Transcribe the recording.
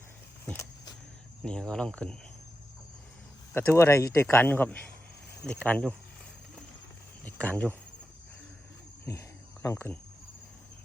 นี่กำลังขึ้น ก็ถือว่าได้การอยู่ครับ ได้การอยู่ ได้การอยู่ นี่กำลังขึ้น